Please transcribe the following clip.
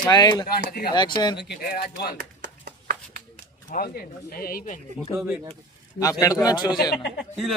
Smile, action. పెడుతున్నట్టు show చేయను.